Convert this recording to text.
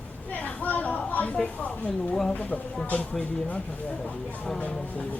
ไม่รู้ว่าเขาก็แบบเป็นคนคุยดีเนาะอัธยาศัยดีเล่นดนตรีไป